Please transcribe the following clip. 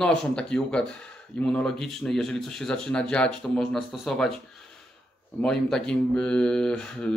Taki układ immunologiczny, jeżeli coś się zaczyna dziać, to można stosować. Moim takim